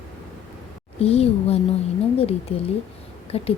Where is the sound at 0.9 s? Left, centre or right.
Left.